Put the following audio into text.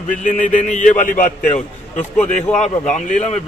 बिजली नहीं देनी, ये वाली बात तय हो। उसको देखो आप रामलीला में।